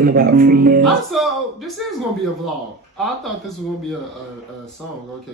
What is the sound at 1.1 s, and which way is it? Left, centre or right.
Speech, centre.